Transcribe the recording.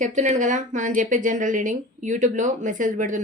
చెప్తున్నాను కదా, మనం చెప్పే జనరల్ రీడింగ్ యూట్యూబ్లో మెసేజ్ పెడుతున్నారు.